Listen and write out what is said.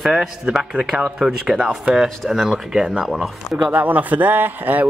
First, the back of the caliper, we'll just get that off first and then look at getting that one off. We've got that one off of there.